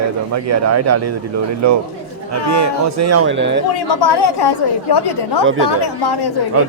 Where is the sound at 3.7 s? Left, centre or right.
Left.